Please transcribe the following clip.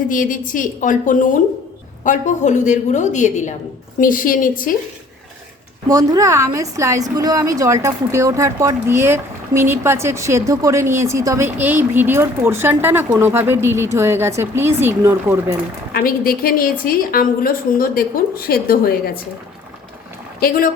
দিয়ে দিচ্ছি অল্প নুন, অল্প হলুদের গুঁড়োও দিয়ে দিলাম, মিশিয়ে নিচ্ছি। বন্ধুরা, আমের স্লাইসগুলো আমি জলটা ফুটে ওঠার পর দিয়ে মিনিট 5 সেদ্ধ করে নিয়েছি। তবে এই ভিডিওর পোর্শনটা না কোনোভাবে ডিলিট হয়ে গেছে, প্লিজ ইগনোর করবেন। আমি দেখে নিয়েছি আমগুলো সুন্দর দেখুন সেদ্ধ হয়ে গেছে। এগুলো।